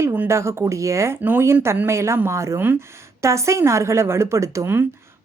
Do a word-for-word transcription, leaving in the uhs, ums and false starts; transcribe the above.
உண்டாகக்கூடிய நோயின் தன்மையெல்லாம் மாறும். தசை நார்களை வலுப்படுத்தும்.